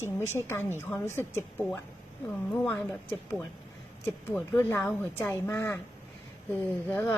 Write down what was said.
ริงไม่ใช่การหนีความรู้สึกเจ็บปวดเมื่อวานแบบเจ็บปวด เจ็บปวดรวดร้าวหัวใจมาก คือแล้วก็